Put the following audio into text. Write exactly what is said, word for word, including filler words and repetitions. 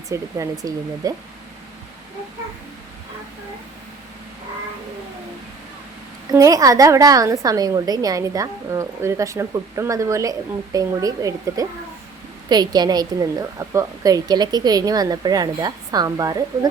എടുക്കുകയാണ് ചെയ്യുന്നത്. അങ്ങനെ അതവിടെ ആവുന്ന സമയം കൊണ്ട് ഞാനിതാ ഒരു കഷ്ണം പുട്ടും അതുപോലെ മുട്ടയും കൂടി എടുത്തിട്ട് കഴിക്കാനായിട്ട് നിന്നു. അപ്പോൾ കഴിക്കലൊക്കെ കഴിഞ്ഞ് വന്നപ്പോഴാണിതാ സാമ്പാർ ഒന്ന്.